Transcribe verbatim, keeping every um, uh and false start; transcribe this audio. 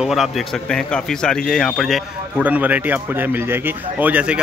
और आप देख सकते हैं काफ़ी सारी जो है यहाँ पर जो है वुडन वैरायटी आपको जो है मिल जाएगी। और जैसे कि।